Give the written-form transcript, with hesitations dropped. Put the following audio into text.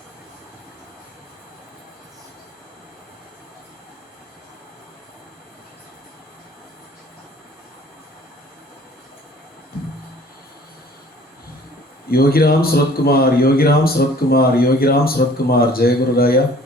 Yogiram Suratkumar, Yogiram Suratkumar, Yogiram Suratkumar. Jayagururaya.